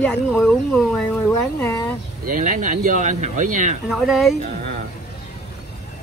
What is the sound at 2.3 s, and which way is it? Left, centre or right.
Speech, right.